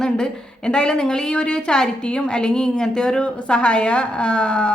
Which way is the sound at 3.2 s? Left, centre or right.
Left.